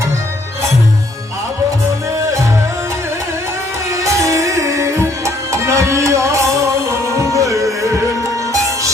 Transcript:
আগমনে নাই আনন্দে।